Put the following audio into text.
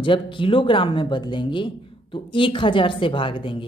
जब किलोग्राम में बदलेंगे तो 1000 से भाग देंगे।